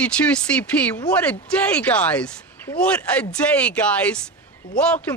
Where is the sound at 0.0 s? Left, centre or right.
Centre.